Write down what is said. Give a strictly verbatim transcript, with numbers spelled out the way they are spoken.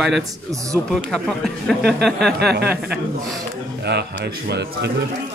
Weihnachtssuppe, Kappa. Ja, habe ich schon mal der dritte.